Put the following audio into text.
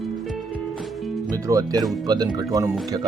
મિત્રો, અત્યારે ઉત્પાદન ઘટવાનું મુખ્ય